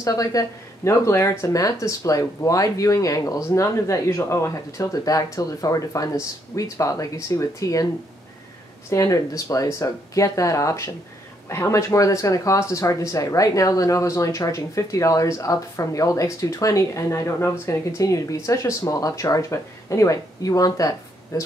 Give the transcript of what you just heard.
Stuff like that. No glare, it's a matte display, wide viewing angles, none of that usual, oh, I have to tilt it back, tilt it forward to find this sweet spot like you see with TN standard displays, so get that option. How much more that's going to cost is hard to say. Right now, Lenovo's only charging $50 up from the old X220, and I don't know if it's going to continue to be such a small upcharge, but anyway, you want that. This